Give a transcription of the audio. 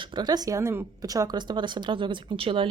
Прогрес. Я ним почала користуватися одразу, як закінчила.